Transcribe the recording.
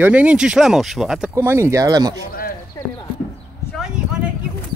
Hogy még nincs is lemosva, hát akkor majd mindjárt lemos. Sanyi, van egy kihúzó.